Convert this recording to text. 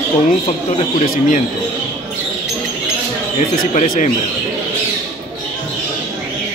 Con un factor de oscurecimiento. Este sí parece hembra.